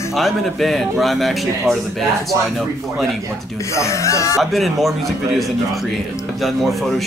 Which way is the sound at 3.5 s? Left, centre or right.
Left.